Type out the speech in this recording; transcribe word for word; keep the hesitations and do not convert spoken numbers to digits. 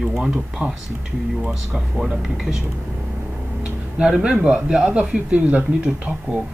You want to pass into your scaffold application. Now remember, there are other few things that need to tackle.